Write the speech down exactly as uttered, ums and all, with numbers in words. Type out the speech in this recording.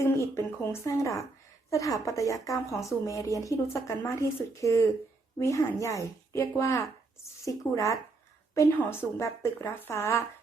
ซึ่งมีอิฐเป็นโครงสร้างหลัก สถาปัตยกรรมของสุเมเรียนที่รู้จักกันมากที่สุดคือ วิหารใหญ่ เรียกว่า ซิกกูรัต เป็นหอสูงแบบตึกระฟ้า